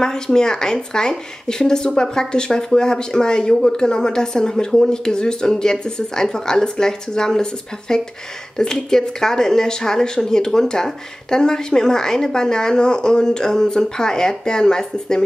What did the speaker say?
Mache ich mir eins rein. Ich finde das super praktisch, weil früher habe ich immer Joghurt genommen und das dann noch mit Honig gesüßt und jetzt ist es einfach alles gleich zusammen. Das ist perfekt. Das liegt jetzt gerade in der Schale schon hier drunter. Dann mache ich mir immer eine Banane und so ein paar Erdbeeren. Meistens nehme